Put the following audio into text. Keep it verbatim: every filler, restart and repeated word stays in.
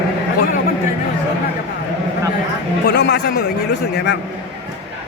ผล เรามั่นใจไหมว่าน่าจะผ่าน ครับ ผลออกมาเสมออย่างนี้รู้สึกไงบ้าง